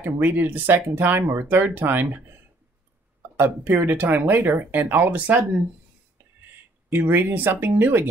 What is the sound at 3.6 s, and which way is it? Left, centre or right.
Speech, right.